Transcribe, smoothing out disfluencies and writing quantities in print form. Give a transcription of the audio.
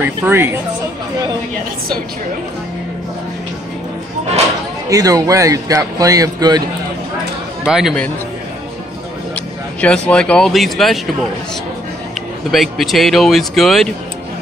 Free. That's so true. Yeah, that's so true. Either way, it's got plenty of good vitamins, just like all these vegetables. The baked potato is good.